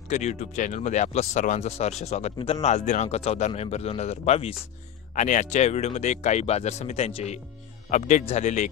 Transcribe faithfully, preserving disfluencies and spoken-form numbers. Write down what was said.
शेतकरी यूट्यूब चॅनलमध्ये आपलं सर्वांचं सहर्ष स्वागत. मित्रांनो, आज दिनांक चौदा नोव्हेंबर दोन हजार बावीस आणि आजच्या या व्हिडिओमध्ये काही बाजार समित्यांचे अपडेट झालेले.